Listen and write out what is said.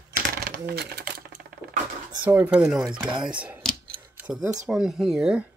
Sorry for the noise, guys. So this one here.